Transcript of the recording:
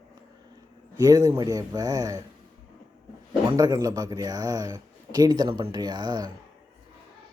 எழுந்துக்க மாட்டியா இப்போ? ஒன்றரை கண்ணில் பார்க்குறியா? கேடித்தனம் பண்ணுறியா?